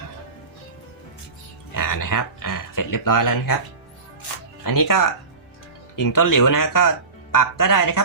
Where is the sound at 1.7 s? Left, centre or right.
Left.